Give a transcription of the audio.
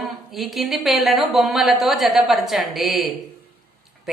ఈ కింది పేర్లను బొమ్మలతో జతపరచండి.